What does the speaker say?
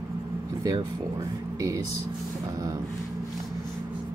Therefore is